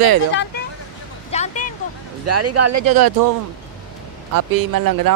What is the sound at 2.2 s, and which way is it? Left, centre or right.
Speech, right.